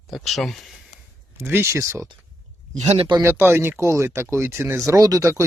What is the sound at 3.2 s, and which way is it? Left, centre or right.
Speech, right.